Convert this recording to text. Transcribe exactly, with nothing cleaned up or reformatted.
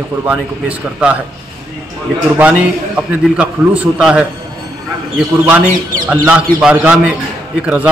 कुर्बानी को पेश करता है। ये कुर्बानी अपने दिल का खुलूस होता है। ये कुर्बानी अल्लाह की बारगाह में एक रज़ा।